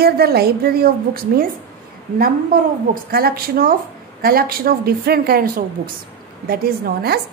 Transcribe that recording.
Here the library of books means number of books, collection of different kinds of books. That is known as